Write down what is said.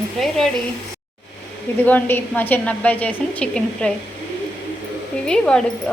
Fry ready. ఇదిగోండి మా చిన్న అబ్బాయి చేసిన చికెన్ ఫ్రై. ఇవి వాడు.